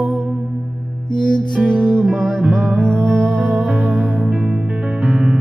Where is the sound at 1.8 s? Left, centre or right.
Centre.